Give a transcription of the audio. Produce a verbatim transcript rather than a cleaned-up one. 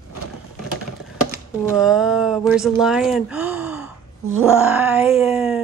Whoa, where's a lion? Lion!